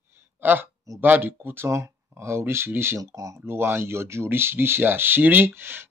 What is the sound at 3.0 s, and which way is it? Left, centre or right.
Speech, right.